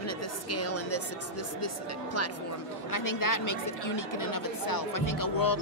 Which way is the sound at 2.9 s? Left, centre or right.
Left.